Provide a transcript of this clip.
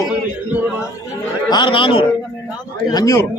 6 400, 500.